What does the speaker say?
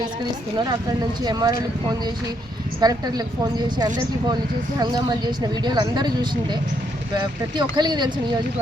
ఇసుక తీస్తున్నారు. అక్కడ నుంచి ఎంఆర్ఓలకు ఫోన్ చేసి, కలెక్టర్లకు ఫోన్ చేసి, అందరికీ ఫోన్లు చేసి హంగామాలు చేసిన వీడియోలు అందరూ చూసిందే. ప్రతి ఒక్కరికి తెలుసు. నియోజకవర్గ.